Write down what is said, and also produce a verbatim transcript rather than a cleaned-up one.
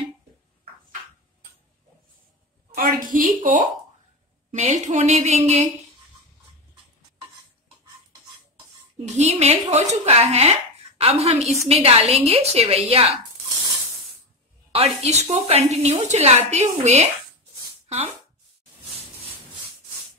और घी को मेल्ट होने देंगे। घी मेल्ट हो चुका है। अब हम इसमें डालेंगे सेवैया और इसको कंटिन्यू चलाते हुए हम।